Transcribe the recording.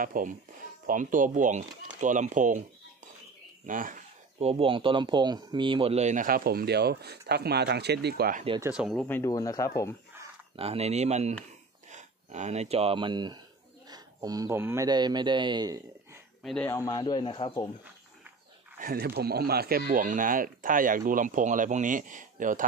ผมพร้อมตัวบ่วงตัวลำโพง นะตัวบ่วงตัวลำโพงมีหมดเลยนะครับผมเดี๋ยวทักมาทางแชทดีกว่าเดี๋ยวจะส่งรูปให้ดูนะครับผม นะในนี้มัน ในจอมัน ผมไม่ได้เอามาด้วยนะครับผม เดี๋ยวผมเอามาแค่บ่วงนะถ้าอยากดูลำโพงอะไรพวกนี้เดี๋ยวทัก